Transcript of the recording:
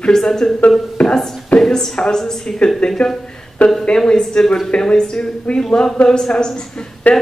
Presented the best, biggest houses he could think of. The families did what families do. We love those houses. That